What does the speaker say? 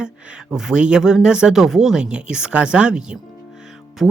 виявив незадоволення і сказав їм: